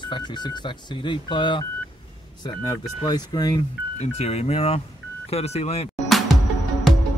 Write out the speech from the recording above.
Factory 6-stack CD player, sat nav display screen, interior mirror, courtesy lamp.